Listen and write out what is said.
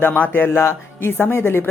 ಮಾತೇ ಅಲ್ಲ. ಈ ಸಮಯದಲ್ಲಿ.